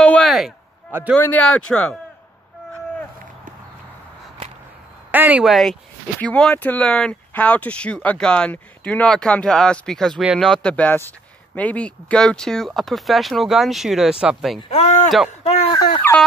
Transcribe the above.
Away! I'm doing the outro. Anyway, if you want to learn how to shoot a gun, do not come to us because we are not the best. Maybe go to a professional gun shooter or something. Don't.